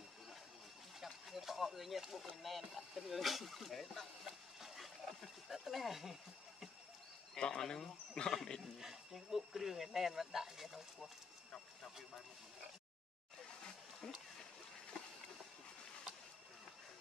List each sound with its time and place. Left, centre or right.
1.0 s a sound: centre
2.1 s speech: centre
4.3 s a sound: centre
7.3 s speech: left
8.7 s speech: centre
14.0 s speech: centre